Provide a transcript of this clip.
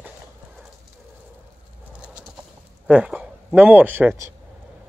Ecco, ne moreš več.